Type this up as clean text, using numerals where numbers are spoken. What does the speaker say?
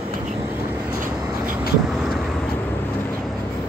(no speech)